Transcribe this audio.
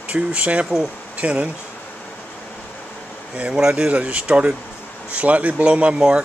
Two sample tenons, and what I did is I just started slightly below my mark.